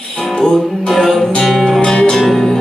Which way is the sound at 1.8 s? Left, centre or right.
Left.